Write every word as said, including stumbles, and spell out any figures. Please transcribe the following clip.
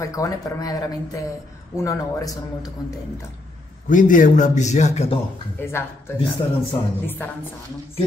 Falcone per me è veramente un onore, sono molto contenta. Quindi è una Bisiaca doc. Di Esatto, esatto. Staranzano. Di Staranzano. Che